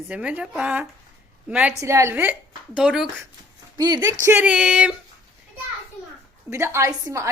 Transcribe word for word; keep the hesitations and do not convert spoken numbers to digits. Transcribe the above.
Merhaba. Mert Hilal ve Doruk. Bir de Kerim. Bir de Aysima. Bir de Aysima.